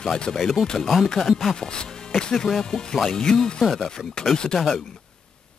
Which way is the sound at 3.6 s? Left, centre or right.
Centre.